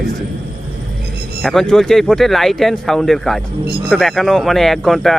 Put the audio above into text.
এখন চলছে এই ফোর্টে লাইট অ্যান্ড সাউন্ডের কাজ। তো দেখানো মানে 1 ঘন্টা।